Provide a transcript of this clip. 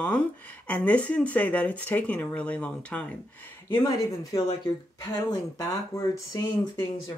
And this can say that it's taking a really long time. You might even feel like you're pedaling backwards, seeing things